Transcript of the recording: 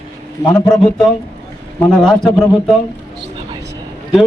మన ప్రభుత్వం, మన రాష్ట్ర ప్రభుత్వం.